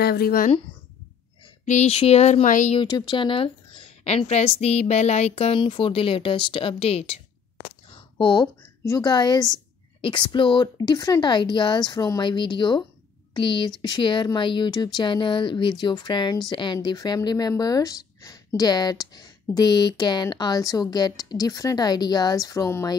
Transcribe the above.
Everyone, please share my YouTube channel and press the bell icon for the latest update. Hope you guys explore different ideas from my video. Please share my YouTube channel with your friends and the family members that they can also get different ideas from my